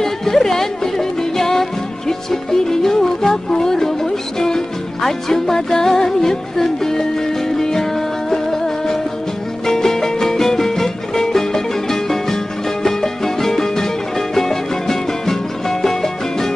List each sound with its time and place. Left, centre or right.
0.0 s music: centre
3.4 s speech: centre
8.3 s music: centre